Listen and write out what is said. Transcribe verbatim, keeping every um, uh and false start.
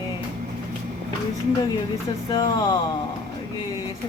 우리 순덕이 여기 있었어. 여기.